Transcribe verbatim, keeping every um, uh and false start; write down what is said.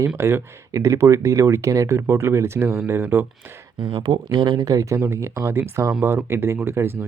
അതിൽ ഇഡ്ഡലി പൊടിയിൽ ഒഴിക്കാനായിട്ട് ഒരു ബോട്ടിൽ വെളിച്ചെണ്ണ തന്നിട്ടുണ്ടായിരുന്നു കേട്ടോ. അപ്പോൾ ഞാനങ്ങനെ കഴിക്കാൻ തുടങ്ങി. ആദ്യം സാമ്പാറും ഇഡ്ഡലിയും കൂടി കഴിച്ച് നോക്കി.